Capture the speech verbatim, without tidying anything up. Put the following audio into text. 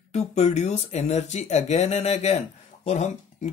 To produce energy again and again. और हम।